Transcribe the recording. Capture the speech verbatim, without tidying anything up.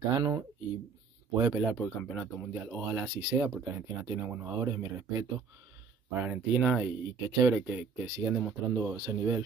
Y puede pelear por el campeonato mundial. Ojalá así sea, porque Argentina tiene buenos jugadores, mi respeto para Argentina y, y qué chévere que, que sigan demostrando ese nivel.